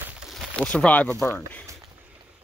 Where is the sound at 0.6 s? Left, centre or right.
Centre.